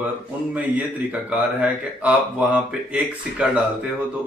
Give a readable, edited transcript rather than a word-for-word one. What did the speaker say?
उनमें ये तरीकाकार है कि आप वहां पे एक सिक्का डालते हो तो।